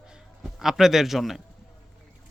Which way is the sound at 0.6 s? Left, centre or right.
Centre.